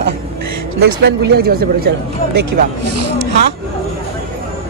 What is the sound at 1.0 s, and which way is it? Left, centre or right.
Speech, right.